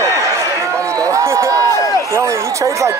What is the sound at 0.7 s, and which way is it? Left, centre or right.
Run, right.